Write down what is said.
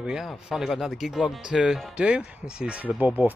We are finally got another gig log to do. This is for the Baw Baw.